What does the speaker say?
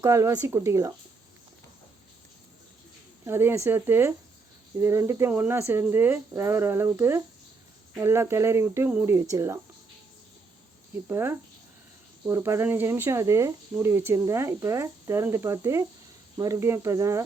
முக்கால்வாசி கொட்டிக்கலாம். அதையும் சேர்த்து இது ரெண்டுத்தையும் ஒன்றா சேர்ந்து வேகிற அளவுக்கு நல்லா கிளறி விட்டு மூடி வச்சிடலாம். இப்போ ஒரு 15 நிமிஷம் அது மூடி வச்சுருந்தேன். இப்போ திறந்து பார்த்து மறுபடியும் இப்போ தான்.